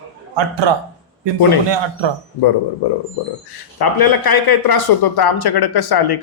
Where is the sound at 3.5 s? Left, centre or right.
Left.